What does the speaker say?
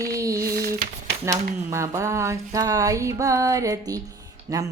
ನಮ್ಮ ತಾಯಿ ಭಾರತಿ. ನಮ್ಮ.